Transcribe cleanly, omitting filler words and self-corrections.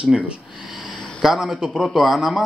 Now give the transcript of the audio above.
Συνήθως. Κάναμε το πρώτο άναμα.